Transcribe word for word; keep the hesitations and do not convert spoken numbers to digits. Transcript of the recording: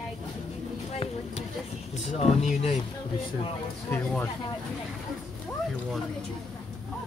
This is our new name pretty soon. Pier one. Pier one.